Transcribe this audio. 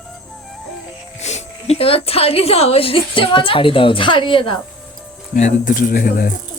এবার ছাড়িয়ে দাও, ওই দিচ্ছে মানে। ছাড়ি দাও তো। ছাড়িয়ে দাও। এত দুটো রেখে দাও।